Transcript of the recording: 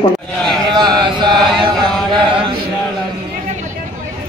శ్రీనివాసాయ.